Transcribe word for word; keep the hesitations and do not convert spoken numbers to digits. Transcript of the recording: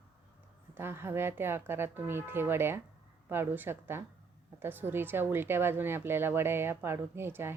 आता हव्या त्या आकारात तुम्ही इथे वड्या पाडू शकता. आता सुरीच्या उलट्या बाजूने आपल्याला वड्या या पाडून घ्यायच्या आहेत.